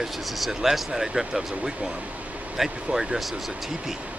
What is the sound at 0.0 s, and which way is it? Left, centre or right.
Speech, centre.